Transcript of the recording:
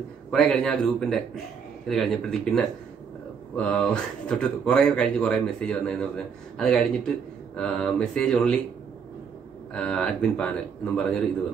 കുറേ കഴിഞ്ഞ ആ ഗ്രൂപ്പിന്റെ ഇത് കഴിഞ്ഞപ്പോഴത്തേക്ക് പിന്നെ തൊട്ട് കുറേ കഴിഞ്ഞ് കുറേ മെസ്സേജ് വന്നതെന്ന് പറഞ്ഞാൽ അത് കഴിഞ്ഞിട്ട് message only admin panel എന്നും പറഞ്ഞൊരു ഇത് വന്നു.